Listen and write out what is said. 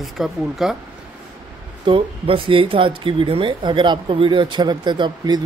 इसका पूल का। तो बस यही था आज की वीडियो में। अगर आपको वीडियो अच्छा लगता है तो आप प्लीज़।